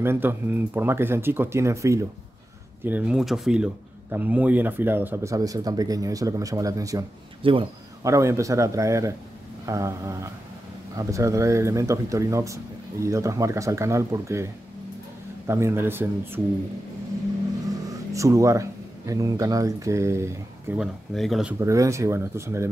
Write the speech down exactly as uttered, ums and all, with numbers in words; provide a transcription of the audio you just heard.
Elementos, por más que sean chicos, tienen filo, tienen mucho filo, están muy bien afilados a pesar de ser tan pequeños. Eso es lo que me llama la atención. Así que bueno, ahora voy a empezar a traer a, a empezar a traer elementos Victorinox y de otras marcas al canal, porque también merecen su, su lugar en un canal que, que bueno, me dedico a la supervivencia y bueno, estos son elementos.